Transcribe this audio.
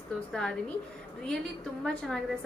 ತೋರಿಸ್ತಾ ಇದ್ದೀನಿ. ರಿಯಲಿ ತುಂಬ ಚೆನ್ನಾಗಿದೆ.